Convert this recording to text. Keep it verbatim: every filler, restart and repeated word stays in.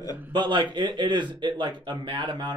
But like it, it is it like a mad amount.